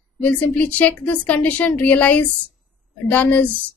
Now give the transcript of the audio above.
We'll simply check this condition, realize done is